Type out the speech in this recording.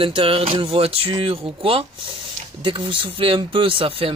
L'intérieur d'une voiture ou quoi, dès que vous soufflez un peu, ça fait un